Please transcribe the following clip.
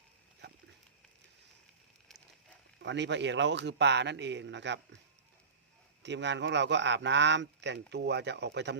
ครับ วันนี้พระเอกเราก็คือปลานั่นเองนะครับ ทีมงานของเราก็อาบน้ำแต่งตัวจะออกไปทำ